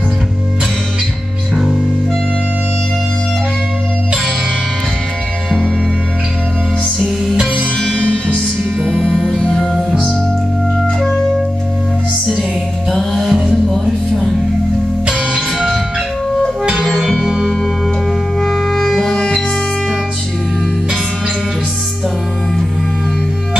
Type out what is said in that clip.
See the seagulls sitting by the waterfront, like statues made of stone.